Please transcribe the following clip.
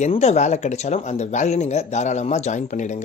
எந்த வேலை கிடைச்சாலும் அந்த வேலையை நீங்கள் தாராளமாக ஜாயின் பண்ணிடுங்க.